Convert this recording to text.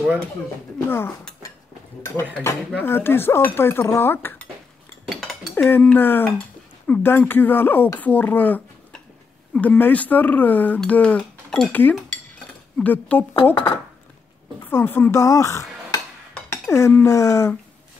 Nou, het is altijd raak. En dank u wel ook voor de meester, de kokkin, de topkok van vandaag. En.